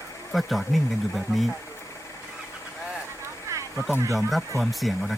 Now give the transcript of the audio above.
ก็จอดนิ่งกันอยู่แบบนี้ ก็ต้องยอมรับความเสี่ยงเอานะ